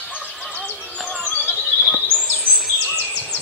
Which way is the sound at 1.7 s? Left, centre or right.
Centre.